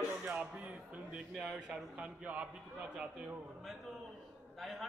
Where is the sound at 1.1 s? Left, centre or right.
Centre.